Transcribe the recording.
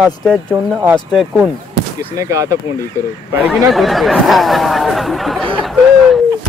आस्ते चुन आस्ते कुन। किसने कहा था पूंडी करो, पड़ गई ना घुट।